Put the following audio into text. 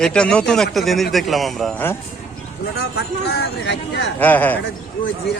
এটা নতুন একটা জিনিস দেখলাম আমরা। হ্যাঁ হ্যাঁ হ্যাঁ।